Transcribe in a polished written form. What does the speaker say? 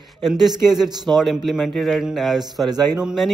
In this case, it's not implemented, and as far as I know, many